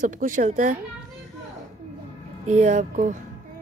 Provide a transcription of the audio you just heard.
सब कुछ चलता है। ये आपको।